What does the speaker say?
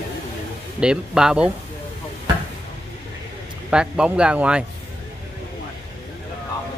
Điểm 3-4. Phát bóng ra ngoài.